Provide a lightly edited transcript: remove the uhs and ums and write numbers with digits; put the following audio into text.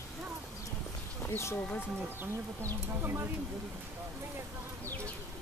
И что, возьмут? А мне потом обратно ехать.